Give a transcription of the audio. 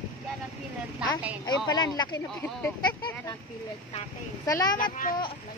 Yan ang PhilHealth natin. Ayun pala, ang laki na Oo. Yan ang PhilHealth natin. Salamat po.